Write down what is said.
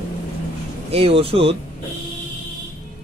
এই ওষুধ।